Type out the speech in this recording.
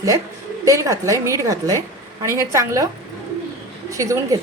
तेल घातलंय, मीठ घातलंय आणि हे चांगलं शिजवून घेतलं.